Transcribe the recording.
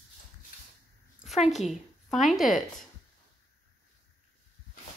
Frankie, find it.